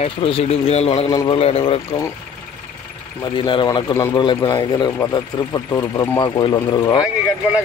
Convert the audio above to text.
Express YouTube channel வணக்கம் நண்பர்களே, அனைவருக்கும் மதிய நேரம் வணக்கம் நண்பர்களே. இப்போ நாங்கள் எங்கே இருக்கோம் பார்த்தா திருப்பட்டூர் பிரம்மா கோயில் வந்திருக்கிறோம்.